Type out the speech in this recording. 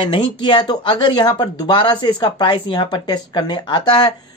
नहीं किया है, तो अगर यहाँ पर दोबारा से इसका प्राइस यहाँ पर टेस्ट करने आता है।